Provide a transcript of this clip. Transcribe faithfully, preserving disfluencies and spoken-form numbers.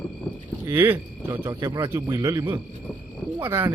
เอ๊ะจอจอแคมราจุบุยเลยลิมือ ว่าดา